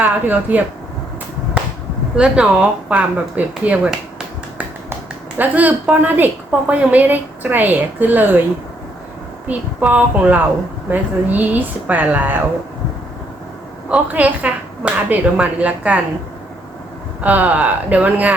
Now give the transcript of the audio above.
ที่เขาเทียบ เลิศเนาะความแบบเปรียบเทียบกัน แล้วคือป้อหน้าเด็กป้อก็ยังไม่ได้แก่ขึ้นเลย พี่ป้อของเราแม้จะ28แล้ว โอเคค่ะ มาอัปเดตประมาณนี้ละกัน เดี๋ยววันงาน